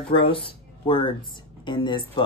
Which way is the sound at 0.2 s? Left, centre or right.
Centre.